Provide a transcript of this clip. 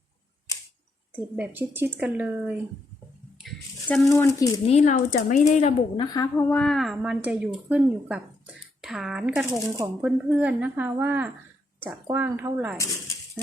ติดแบบชิดๆกันเลย จำนวนกลีบนี้เราจะไม่ได้ระบุนะคะ เพราะว่ามันจะอยู่ขึ้นอยู่กับฐานกระทงของเพื่อนๆนะคะว่าจะกว้างเท่าไหร่